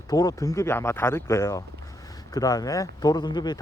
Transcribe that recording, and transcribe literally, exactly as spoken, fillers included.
도로 등급이 아마 다를 거예요. 그 다음에 도로 등급이.